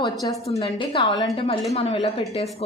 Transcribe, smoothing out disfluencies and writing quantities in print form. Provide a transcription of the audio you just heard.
వచ్చేస్తుందండి. కావాలంటే మళ్ళీ మనం ఇలా పెట్టేసుకో.